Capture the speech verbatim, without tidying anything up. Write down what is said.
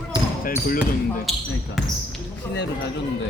잘 돌려줬는데. 그러니까 시내로 잘 줬는데.